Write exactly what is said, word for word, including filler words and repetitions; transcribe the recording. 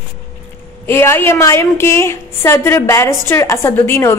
A I am I am के सदर barrister Asaduddin.